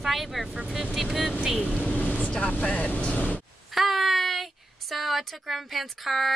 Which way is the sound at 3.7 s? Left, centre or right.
Centre.